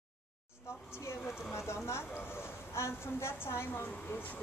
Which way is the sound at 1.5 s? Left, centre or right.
Left.